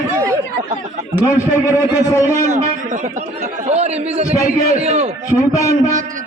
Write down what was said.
Non striker রয়েছে Salman, striker সুলতান।